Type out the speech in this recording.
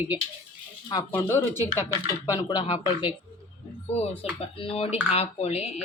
ಹೀಗೆ ಹಾಕ್ಕೊಂಡು ರುಚಿಗೆ ತಕ್ಕಷ್ಟು ಉಪ್ಪನ್ನು ಕೂಡ ಹಾಕ್ಕೊಳ್ಬೇಕು. ಉಪ್ಪು ಸ್ವಲ್ಪ ನೋಡಿ ಹಾಕ್ಕೊಳ್ಳಿ.